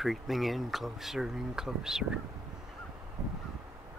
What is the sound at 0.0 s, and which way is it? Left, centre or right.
Speech, centre.